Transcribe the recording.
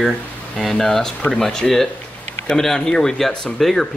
And that's pretty much it. Coming down here, we've got some bigger